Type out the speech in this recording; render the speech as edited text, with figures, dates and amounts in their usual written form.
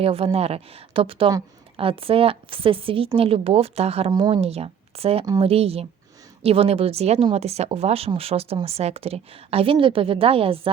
Венери. Тобто це всесвітня любов та гармонія, це мрії. І вони будуть з'єднуватися у вашому шостому секторі. А він відповідає за